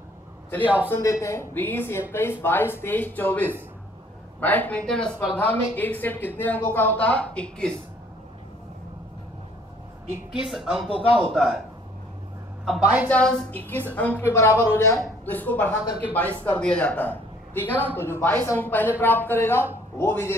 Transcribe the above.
चलिए ऑप्शन देते हैं, 20, 21, 22, 23, 24। बैडमिंटन स्पर्धा में एक सेट कितने अंकों का होता है? 21 अंकों का होता है। अब बाई चांस 21 अंक पे बराबर हो जाए तो इसको बढ़ा करके 22 कर दिया जाता है, ठीक है ना। तो जो 22 अंक पहले प्राप्त करेगा वो विजेता।